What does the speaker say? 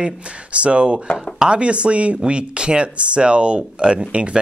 So obviously we can't sell an ink